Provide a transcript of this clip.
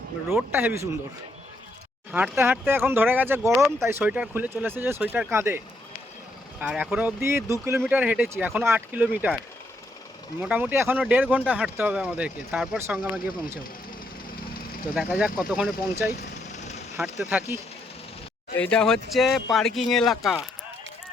রোডটা হেভি সুন্দর। হাঁটতে হাঁটতে এখন ধরে গেছে গরম, তাই সোয়েটার খুলে চলে এসেছে, সোয়েটার কাঁধে। আর এখনও অবধি 2 কিলোমিটার হেঁটেছি, এখনও 8 কিলোমিটার। মোটামুটি এখনও 1.5 ঘন্টা হাঁটতে হবে আমাদেরকে, তারপর সঙ্গমে গিয়ে পৌঁছাবো। তো দেখা যাক কতক্ষণে পৌঁছাই, হাঁটতে থাকি। এইটা হচ্ছে পার্কিং এলাকা।